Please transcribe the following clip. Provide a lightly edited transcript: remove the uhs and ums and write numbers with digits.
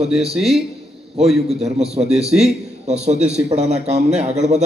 સ્વદેશી હો યુગ ધર્મ સ્વદેશી. તો સ્વદેશીપણાના કામને આગળ વધાર.